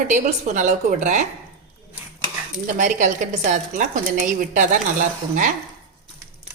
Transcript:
Table spoon அளவுக்கு விடுறேன். இந்த மாதிரி கல்கண்டு சாதத்துக்கெலாம் கொஞ்சம் நெய் விட்டால் தான் நல்லாயிருக்குங்க.